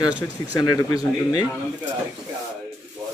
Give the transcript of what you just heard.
Cost 600 rupees ఉంటుంది.